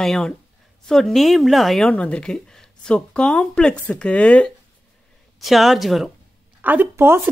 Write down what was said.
Ion. So நேமில் ion வந்திருக்கு. So காம்ப்ளெக்ஸுக்கு charge வரும், அது பாசிட்டிவ்.